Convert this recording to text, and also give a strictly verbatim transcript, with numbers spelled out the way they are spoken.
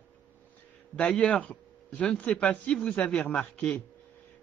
D'ailleurs, je ne sais pas si vous avez remarqué,